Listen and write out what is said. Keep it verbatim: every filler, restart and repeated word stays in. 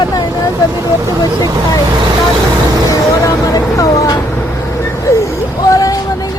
নাই না, আমি রোদে বসে খাই, ওরা আমার খাওয়া, ওরা মানে।